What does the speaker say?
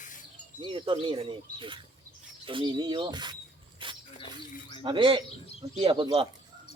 นี่ต้นนี้นะนี่ ต้นนี้มีอยู่ มาพี่ มันเตี้ยโพดบ่